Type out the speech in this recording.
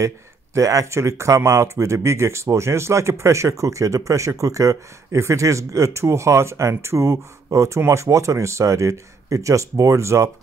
They actually come out with a big explosion. It's like a pressure cooker. The pressure cooker, if it is too hot and too much water inside it, it just boils up.